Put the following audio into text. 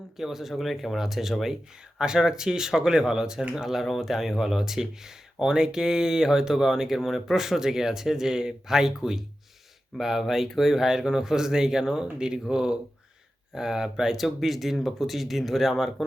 কি অবস্থা সকলের, কেমন আছেন সবাই? আশা রাখছি সকলে ভালো আছেন। আল্লাহর রহমতে আমি ভালো আছি। অনেকেই হয়তো বা অনেকের মনে প্রশ্ন জেগে আছে যে ভাই কই, বা ভাই কই, ভাইয়ের কোনো খোঁজ নেই কেন? দীর্ঘ প্রায় 24 দিন বা 25 দিন ধরে আমার কোনো